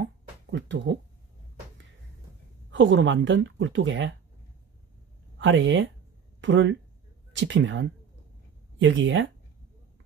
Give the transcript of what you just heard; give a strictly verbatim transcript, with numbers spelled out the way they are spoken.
굴뚝, 흙으로 만든 굴뚝에 아래에 불을 지피면 여기에.